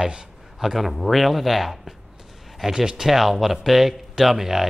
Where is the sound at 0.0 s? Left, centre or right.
Centre.